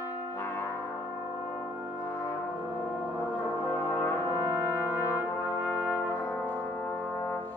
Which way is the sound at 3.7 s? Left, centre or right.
Left.